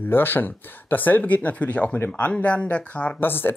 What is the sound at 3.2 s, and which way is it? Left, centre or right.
Speech, left.